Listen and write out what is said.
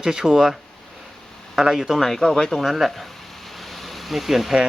ชัวร์ๆอะไรอยู่ตรงไหนก็เอาไว้ตรงนั้นแหละ ไม่เปลี่ยนแปลง